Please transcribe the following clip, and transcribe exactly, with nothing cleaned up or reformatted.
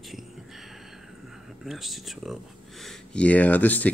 Nasty twelve. Yeah, this takes.